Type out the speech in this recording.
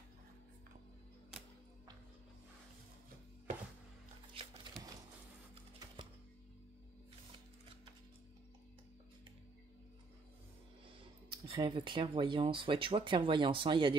Rêve, clairvoyance. Ouais, tu vois, clairvoyance, hein, il y a des